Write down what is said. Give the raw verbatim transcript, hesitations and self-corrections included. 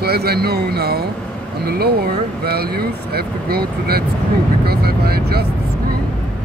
So as I know now, on the lower values I have to go to that screw, because if I adjust the screw,